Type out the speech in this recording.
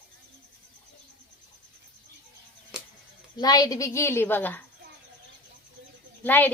Light बी गेली बघा, light.